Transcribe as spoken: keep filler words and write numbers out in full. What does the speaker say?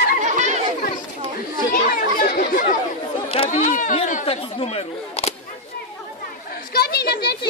Dawid, nie rób takich numerów. Skoczyj na plecy.